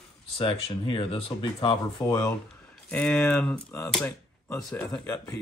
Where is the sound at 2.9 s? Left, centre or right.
Centre.